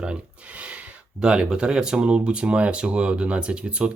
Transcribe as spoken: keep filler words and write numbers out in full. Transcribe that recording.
Далі, батарея в цьому ноутбуці має всього одинадцять відсотків.